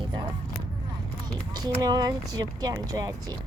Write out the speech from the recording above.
김혜원한테 지럽게 안 줘야지.